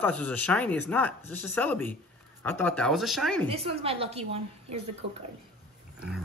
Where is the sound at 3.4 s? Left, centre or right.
Centre.